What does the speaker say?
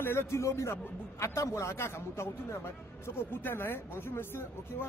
Lelo ti lobi atambolaka kaka, moto akotuna, soki okutani na ye: "Bonjour monsieur, oke."